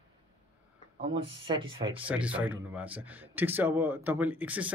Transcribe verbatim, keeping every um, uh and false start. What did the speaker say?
म satisfied. Satisfied हुनुभएको छ, ठिक छ। अब तपाईँले एक्सर्साइज।